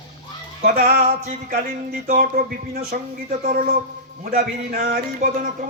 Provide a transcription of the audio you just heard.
কদাচিৎ কালিন্দী তট বিপিন সঙ্গীত তরল মুদাভিরি নারী বদন।